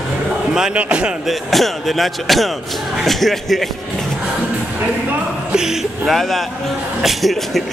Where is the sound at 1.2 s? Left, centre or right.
Centre.